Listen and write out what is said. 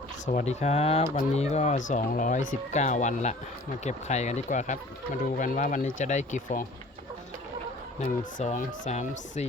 สวัสดีครับ วันนี้ก็ 219 วันละ มาเก็บไข่กันดีกว่าครับ มาดูกันว่าวันนี้จะได้กี่ฟอง 1 2 3 4